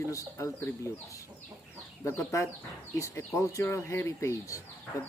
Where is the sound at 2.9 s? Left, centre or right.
Left.